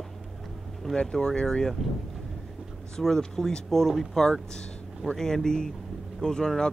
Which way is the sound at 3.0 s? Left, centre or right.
Centre.